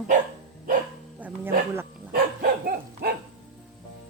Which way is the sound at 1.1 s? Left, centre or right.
Centre.